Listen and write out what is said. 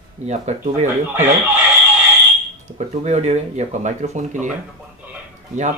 ये आपका two way audio, hello, आपका two way audio है, ये आपका माइक्रोफोन के लिए है। यहाँ।